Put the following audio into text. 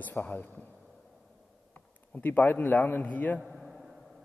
Verhalten. Und die beiden lernen hier,